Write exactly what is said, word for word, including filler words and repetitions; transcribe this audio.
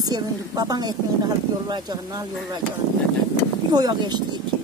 Sevindim. Baban ekmeğini alıp yollayacak, nal yollayacak. Bir oya geçti iki.